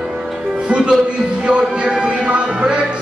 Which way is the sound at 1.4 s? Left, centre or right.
Right.